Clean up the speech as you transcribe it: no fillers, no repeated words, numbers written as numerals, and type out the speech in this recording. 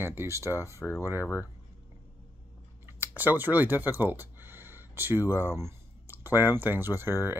Can't do stuff or whatever. So it's really difficult to plan things with her.